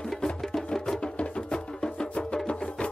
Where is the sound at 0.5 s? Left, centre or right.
Centre.